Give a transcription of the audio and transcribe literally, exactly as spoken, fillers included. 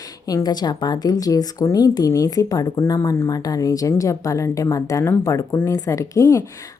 ఇంకా చపాతీలు చేసుకుని తినేసి పడుకున్నాం అనమాట. నిజం చెప్పాలంటే మధ్యాహ్నం పడుకునేసరికి.